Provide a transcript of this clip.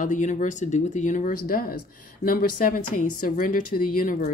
The universe to do what the universe does. Number 17, surrender to the universe.